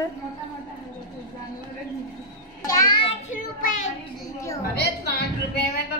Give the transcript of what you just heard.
5 रुपए किलो। अरे 60 रुपए में तो।